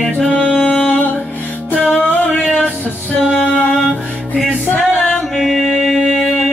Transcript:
떠올렸었어 그 사람을.